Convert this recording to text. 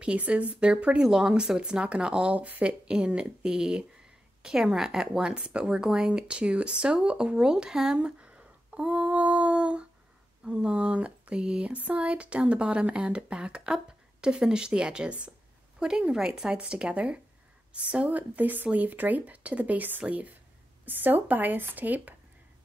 pieces. They're pretty long, so it's not going to all fit in the camera at once, but we're going to sew a rolled hem all along the side, down the bottom, and back up to finish the edges. Putting right sides together, sew the sleeve drape to the base sleeve. Sew bias tape.